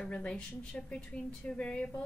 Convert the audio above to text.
A relationship between two variables.